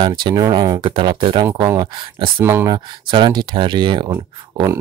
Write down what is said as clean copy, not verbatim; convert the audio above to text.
Channel anga gital update-rangko anga na·simangna salanti tarie.